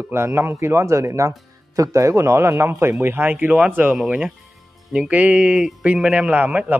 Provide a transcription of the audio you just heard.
Là 5 kWh điện năng. Thực tế của nó là 5,12 kWh mọi người nhé. Những cái pin bên em làm ấy là.